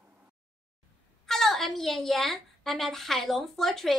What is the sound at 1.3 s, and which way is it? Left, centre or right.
A woman's voice, centre.